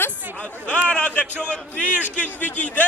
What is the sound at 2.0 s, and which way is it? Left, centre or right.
Speech, left.